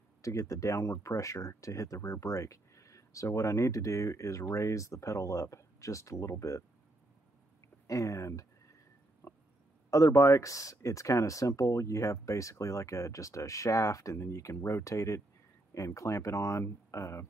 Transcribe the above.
to get the downward pressure to hit the rear brake. So what I need to do is raise the pedal up just a little bit. And other bikes, it's kind of simple. You have basically like just a shaft, and then you can rotate it and clamp it on.